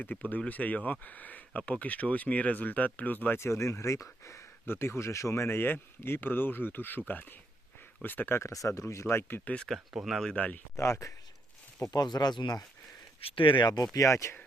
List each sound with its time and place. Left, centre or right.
0.0 s speech: left
3.3 s speech: left
8.4 s speech: left
9.4 s speech: left
9.9 s speech: centre
10.3 s speech: left
10.8 s speech: left
11.9 s speech: left
13.6 s speech: left
13.9 s speech: left